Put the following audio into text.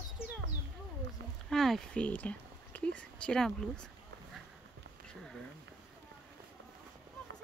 Ai, filha. Que isso? Tirar a blusa. Chovendo.